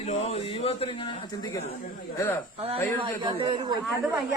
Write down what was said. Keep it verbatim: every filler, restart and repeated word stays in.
ലോക ജീവിതത്തിൽ ഇങ്ങനെ ചിന്തിക്കരുത്. ഏതാ കൈയടിച്ച്. അത് വയ്യ.